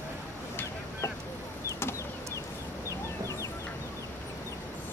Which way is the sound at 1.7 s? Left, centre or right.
Left.